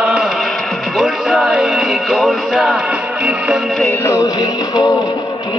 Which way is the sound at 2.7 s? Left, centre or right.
Centre.